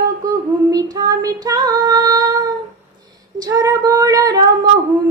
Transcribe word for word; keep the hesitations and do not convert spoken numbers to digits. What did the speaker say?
କୁହୁ ମିଠା ମିଠା, ଝରା ବୋଳର ମହୁ।